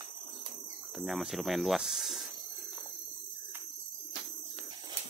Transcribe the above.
Hutannya masih lumayan luas.